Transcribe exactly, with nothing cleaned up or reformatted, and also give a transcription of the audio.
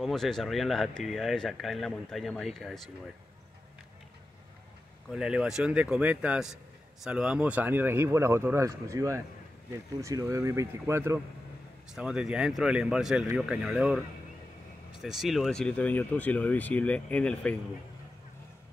Cómo se desarrollan las actividades acá en la montaña mágica de Siloé. Con la elevación de cometas, saludamos a Ani Rengifo, la fotógrafa exclusiva del Tour Siloé dos mil veinticuatro. Estamos desde adentro del embalse del río Cañavelador. Este es Siloé City T V en YouTube, Siloé Visible en el Facebook.